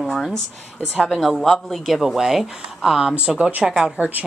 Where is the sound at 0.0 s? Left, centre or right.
Centre.